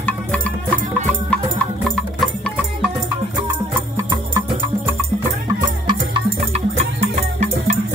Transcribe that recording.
(no speech)